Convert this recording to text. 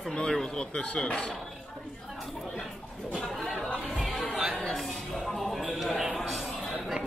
Familiar with what this is. Gelatinous.